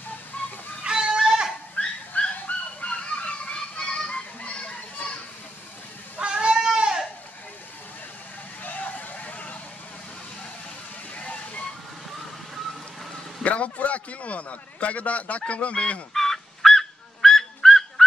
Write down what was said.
Grava por aqui, Luana. Pega da câmera mesmo.